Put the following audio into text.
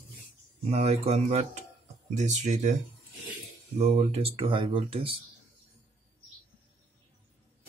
Now I convert this relay low voltage to high voltage.